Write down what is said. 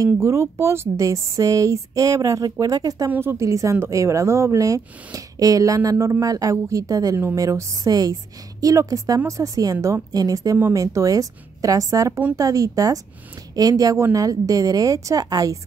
En grupos de 6 hebras. Recuerda que estamos utilizando hebra doble, lana normal, agujita del número 6. Y lo que estamos haciendo en este momento es trazar puntaditas en diagonal de derecha a izquierda.